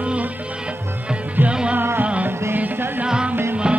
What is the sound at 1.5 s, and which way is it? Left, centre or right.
Music, right.